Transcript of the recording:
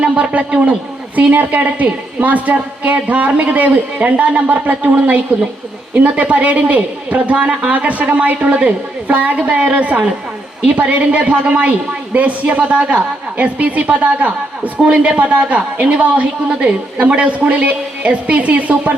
Number പ്ലറ്റൂണും senior cadet master K Dharmik Dev രണ്ടാം number പ്ലറ്റൂണും നയിക്കുന്നു. ഇന്നത്തെ പരേഡിന്റെ പ്രധാന ആകർഷകമായിട്ടുള്ളത് ഫ്ലാഗ് ബെയറേഴ്സ് ആണ്. ഈ പരേഡിന്റെ ഭാഗമായി ദേശീയ പതാക, SPC പതാക, സ്കൂളിന്റെ പതാക എന്നിവ വഹിക്കുന്നത് നമ്മുടെ സ്കൂളിലെ SPC super.